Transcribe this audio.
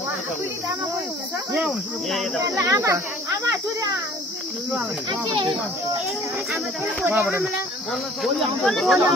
पीडित आमा कोही हुनुहुन्छ?